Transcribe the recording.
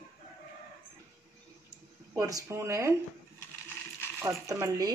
ஒரு ஸ்பூனு கொத்தமல்லி.